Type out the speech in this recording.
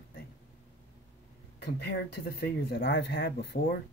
Thing. Compared to the figure that I've had before,